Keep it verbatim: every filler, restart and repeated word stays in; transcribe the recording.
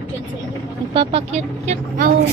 Nagpapa-cute-cute. Oh.